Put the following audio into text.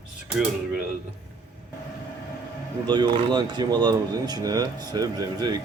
Sıkıyoruz biraz da. Burada yoğrulan kıymalarımızın içine sebzemizi.